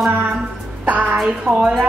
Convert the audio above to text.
啦，大概咧。